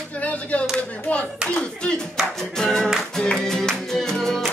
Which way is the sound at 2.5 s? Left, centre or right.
Centre.